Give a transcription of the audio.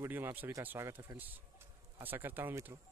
Video में आप सभी का स्वागत है फ्रेंड्स। आशा करता हूं मित्रों।